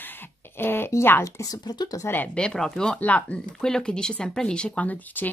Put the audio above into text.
Gli altri, e soprattutto sarebbe proprio quello che dice sempre Alice quando dice.